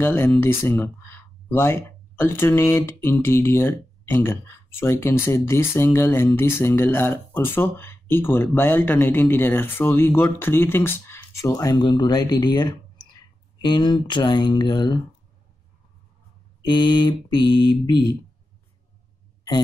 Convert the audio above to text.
And this angle. Why? Alternate interior angle. So I can say this angle and this angle are also equal by alternate interior. So we got three things. So I am going to write it here. In triangle APB.